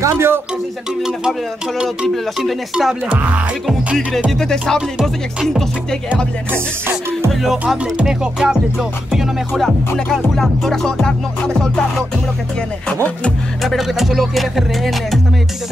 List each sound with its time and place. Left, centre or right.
0.0 s speech: right
2.7 s music: centre
4.4 s music: centre
7.4 s music: centre
10.1 s music: centre
13.6 s music: centre